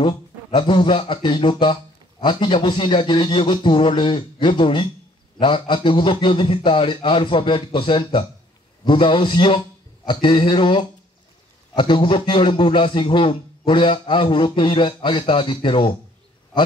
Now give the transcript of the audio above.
Na thutha akĩinũka. Akinya mũciĩ nĩanjĩrĩirie gũturwo nĩ gĩthũri na akĩguthũkio thibitarĩ Alpha Medical Center. Thutha ũcio akĩhĩrwo akĩguthũkio Limuru Nursing Home kũrĩa ahurũkĩire agĩtangĩkĩrwo.